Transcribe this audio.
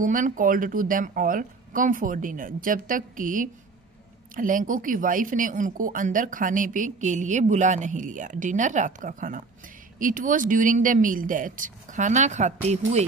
Woman called to them all, come for dinner, जब तक कि लेंको की वाइफ ने उनको अंदर खाने पे के लिए बुला नहीं लिया। डिनर रात का खाना। It was during the meal that, खाना खाते हुए।